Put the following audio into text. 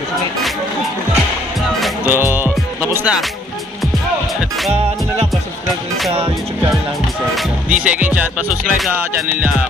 So, tapos na. Ano na lang, pa-subscribe din sa YouTube channel namin, The Second Shot. The Second Shot, pa-subscribe sa channel na.